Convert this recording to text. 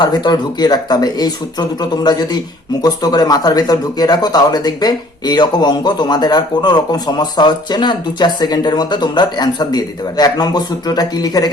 ভেতর ঢুকিয়ে রাখতে হবে। এই সূত্র দুটো তোমরা যদি মুখস্থ করে মাথার ভেতর ঢুকিয়ে রাখো, তাহলে দেখবে এইরকম অঙ্ক তোমাদের আর কোনো রকম সমস্যা হচ্ছে না, 2-4 সেকেন্ডের মধ্যে তোমরা অ্যান্সার দিয়ে দিতে পারবে। 1 নম্বর সূত্রটা কি লিখে।